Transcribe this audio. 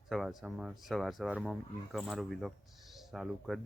સવાર સવારમાં એમ કે મારો વિલોગ ચાલુ કરી.